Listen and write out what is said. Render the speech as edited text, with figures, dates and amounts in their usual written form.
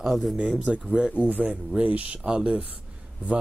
Other names like Reuven, Reish, Aleph, Vav.